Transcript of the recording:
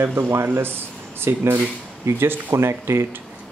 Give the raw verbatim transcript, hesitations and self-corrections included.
Have the wireless signal, you just connect it.